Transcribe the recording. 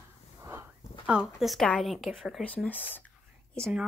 Oh, this guy I didn't get for Christmas. He's an